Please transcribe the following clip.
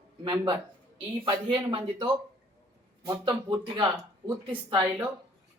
Member. ఈ 15 మందితో మొత్తం పూర్తి స్థాయిలో.